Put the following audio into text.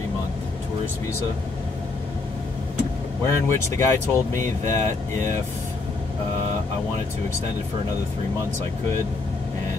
3-month tourist visa, where in which the guy told me that if I wanted to extend it for another 3 months, I could, and